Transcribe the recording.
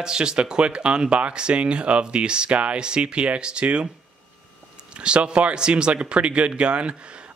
That's just a quick unboxing of the SCCY CPX-2. So far, it seems like a pretty good gun.